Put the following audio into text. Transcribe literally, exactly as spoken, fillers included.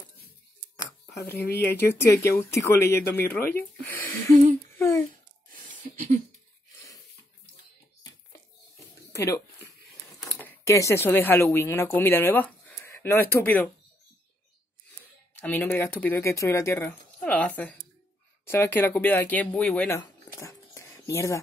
Madre mía, yo estoy aquí a gustico leyendo mi rollo. Pero, ¿qué es eso de Halloween? ¿Una comida nueva? No, estúpido. A mí no me digas estúpido, hay que destruir la tierra. No lo haces. Sabes que la comida de aquí es muy buena. Mierda.